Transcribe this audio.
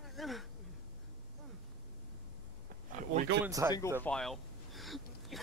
We'll go in single file.